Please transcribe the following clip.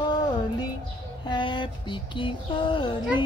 Holi happy की होली।